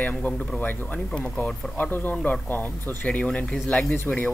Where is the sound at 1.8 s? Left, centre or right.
Left.